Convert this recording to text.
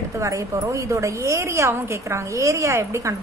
எடுத்து வரைய போகிறோம். இதோட ஏரியாவும் கேட்குறாங்க. ஏரியா எப்படி கண்டுபிடிக்க?